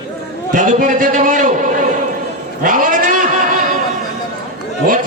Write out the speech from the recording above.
తదుపరి జత వారు రావాలనా?